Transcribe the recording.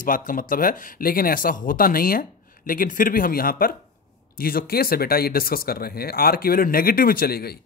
बात का मतलब है, लेकिन ऐसा होता नहीं है। लेकिन फिर भी हम यहां पर ये जो केस है बेटा ये डिस्कस कर रहे हैं। आर की वैल्यू नेगेटिव में चली गई।